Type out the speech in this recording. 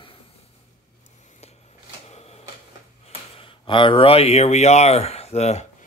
All right, here we are, the